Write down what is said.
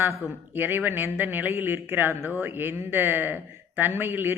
ஆகும். இறைவன் எந்த நிலையில் இருக்கிறானோ, எந்த தன்மையில்.